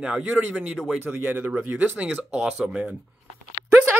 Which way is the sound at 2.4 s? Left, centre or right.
Centre.